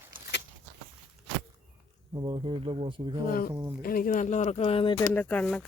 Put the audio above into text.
പതുക്കെ വീട്ടിലെ പോകാം. ശ്രുതിക്കാൻ ഉറക്കം വന്നിട്ടുണ്ട്. എനിക്ക് നല്ല ഉറക്കം വന്നിട്ട് എന്റെ കണ്ണൊക്കെ.